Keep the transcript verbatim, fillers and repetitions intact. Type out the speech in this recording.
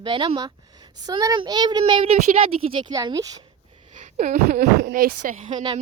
Ben ama sanırım evli mevli bir şeyler dikeceklermiş. Neyse, önemli.